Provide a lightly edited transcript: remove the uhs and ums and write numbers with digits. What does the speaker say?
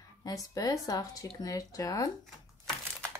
Այսպես, աղջիկներ ջան։